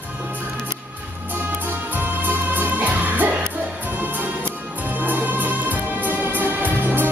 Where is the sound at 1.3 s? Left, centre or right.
Right.